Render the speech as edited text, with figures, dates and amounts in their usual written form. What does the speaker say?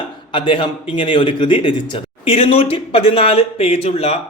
അദ്ദേഹം ഇങ്ങനെ ഒരു കൃതി രചിച്ചത്. 214 പേജുള്ള